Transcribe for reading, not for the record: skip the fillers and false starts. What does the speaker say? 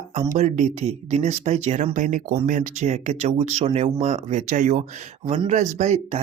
અંબરડીથી Dineshbhai જયરામભાઈની comment છે કે 1490માં વેચાયો. વનરાજભાઈ.